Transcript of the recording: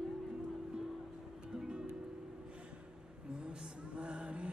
무슨 말이.